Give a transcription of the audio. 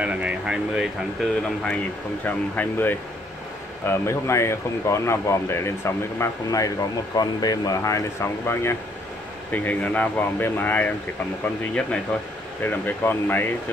Là ngày 20 tháng 4 năm 2020. Mấy hôm nay không có nào vòm để lên sóng với các bác. Hôm nay có một con BM2 lên sóng các bác nhé. Tình hình là na vòm BM2 em chỉ còn một con duy nhất này thôi. Đây là một cái con máy.